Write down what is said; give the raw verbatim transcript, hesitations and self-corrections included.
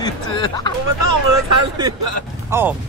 我们到我们的餐厅了。哦。